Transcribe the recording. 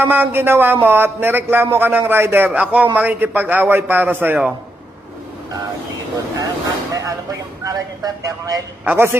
Tama ang ginawa mo at nireklamo ka ng rider, ako ang makikipag-away para sa'yo. Sige po. Ano po yung pangalan niyo, sir? Colonel? Ako si